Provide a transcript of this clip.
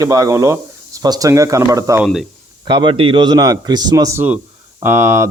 భాగంలో స్పష్టంగా కనబడతా ఉంది. కాబట్టి ఈ రోజున క్రిస్మస్.